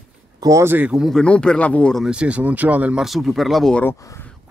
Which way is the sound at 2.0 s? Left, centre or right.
Right.